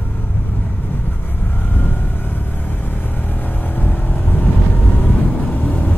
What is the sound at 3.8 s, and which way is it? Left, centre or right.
Vehicle, left.